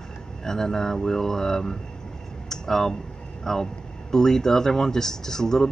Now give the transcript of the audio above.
And then I'll bleed the other one just a little.